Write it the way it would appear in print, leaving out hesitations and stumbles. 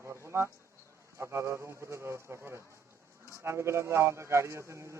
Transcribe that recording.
পারবো না, আপনারা রংপুরের ব্যবস্থা করেন। আমি বললাম যে আমাদের গাড়ি আছে নিজের।